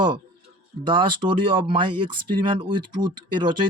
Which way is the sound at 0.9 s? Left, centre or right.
Centre.